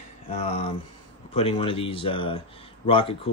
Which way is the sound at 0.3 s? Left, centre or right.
Centre.